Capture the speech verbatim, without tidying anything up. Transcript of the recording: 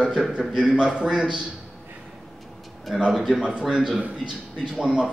I kept, kept getting my friends, and I would get my friends, and each, each one of my